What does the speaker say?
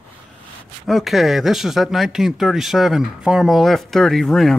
Okay, this is that 1937 Farmall F30 rim.